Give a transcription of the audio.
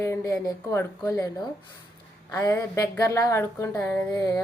అని ఎక్కువ అడుక్కోలేను. అదే బెగ్గర్లాగా అడుక్కుంటాను అనేది.